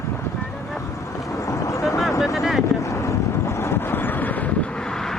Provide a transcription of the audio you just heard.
มาได้ไหม อยู่ข้างนอกเลยก็ได้จ้ะ